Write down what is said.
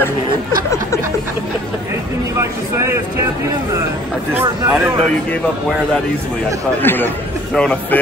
Anything you'd like to say as champion? I didn't know you gave up wear that easily. I thought you would have thrown a fit.